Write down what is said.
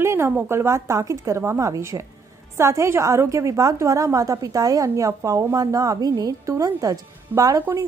ન મોકલવા તાકીદ કરવામાં આવી છે. સાથે જ આરોગ્ય વિભાગ દ્વારા માતા પિતાએ અન્ય અફવાઓમાં ન આવીને તુરંત જ બાળકોની